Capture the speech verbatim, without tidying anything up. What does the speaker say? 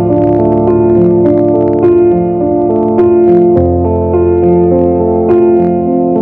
(no speech)